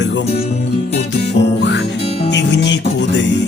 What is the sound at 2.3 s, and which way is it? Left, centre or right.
Music, left.